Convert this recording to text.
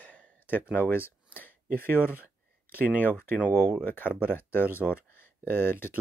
Tip now is, if you're cleaning out, you know, carburettors or little